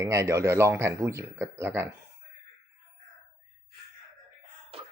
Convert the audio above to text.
ยังไงเดี๋ยวลองแผ่นผู้หญิงก็แล้วกัน